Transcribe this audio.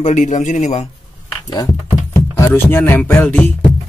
Nempel di dalam sini nih, Bang. Ya. Harusnya nempel di